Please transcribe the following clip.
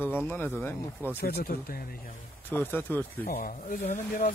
Qilgandan aytadi bu plastik. 4'e 4 degan ekan bu. 4'e 4'lik. Ha, o'zini bir.